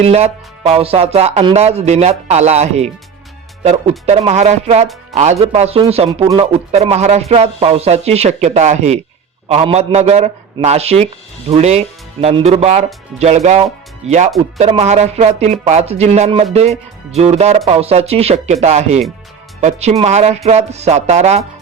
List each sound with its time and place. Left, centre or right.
0.0 s a man's voice: centre